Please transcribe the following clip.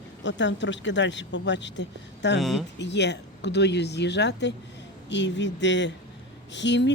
Отам трошки далі побачите, там Мгм. є кудою з'їжджати, і від хімік.